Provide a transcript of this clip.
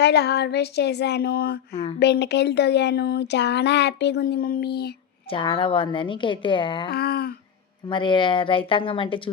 Harvest చేశాను, బెండకాయలు తొగాను, చాలా హ్యాపీగా ఉంది మమ్మీ. చాలా బాగుందా నీకైతే? మరి రైతాంగం అంటే.